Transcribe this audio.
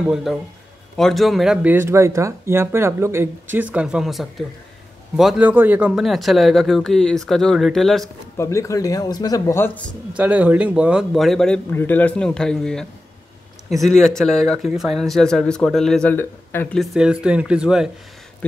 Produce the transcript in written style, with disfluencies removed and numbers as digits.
बोलता हूँ। और जो मेरा बेस्ट बाई था, यहाँ पर आप लोग एक चीज़ कंफर्म हो सकते हो, बहुत लोगों को ये कंपनी अच्छा लगेगा क्योंकि इसका जो retailers public holding है उसमें से बहुत सारे होल्डिंग बहुत बड़े बड़े रिटेलर्स ने उठाई हुई है, इसीलिए अच्छा लगेगा क्योंकि financial service quarterly result at least sales तो इंक्रीज हुआ है।